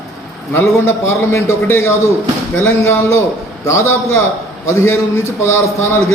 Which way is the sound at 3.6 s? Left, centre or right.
Left.